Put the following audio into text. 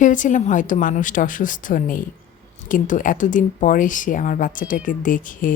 ভেবেছিলাম হয়তো মানুষটা অসুস্থ নেই, কিন্তু এতদিন পরে সে আমার বাচ্চাটাকে দেখে।